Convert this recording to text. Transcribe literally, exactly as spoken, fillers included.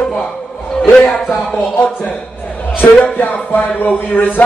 Yeah, I talk about hotel. So you can't find where we reside.